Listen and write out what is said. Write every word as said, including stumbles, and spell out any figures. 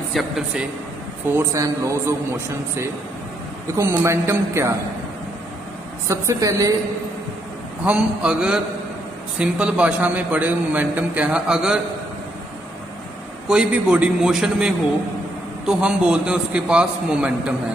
Chapter से, force and laws of motion से। देखो मोमेंटम क्या है। सबसे पहले हम अगर सिंपल भाषा में पढ़े मोमेंटम क्या है, अगर कोई भी बॉडी मोशन में हो तो हम बोलते हैं उसके पास मोमेंटम है।